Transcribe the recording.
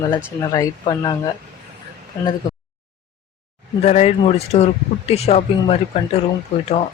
சின்ன ரைட் பண்ணாங்க. பண்ணதுக்கு இந்த ரைடு முடிச்சுட்டு ஒரு குட்டி ஷாப்பிங் மாதிரி பண்ணிட்டு ரூம் போயிட்டோம்.